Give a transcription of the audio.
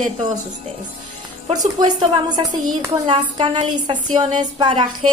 De todos ustedes. Por supuesto, vamos a seguir con las canalizaciones para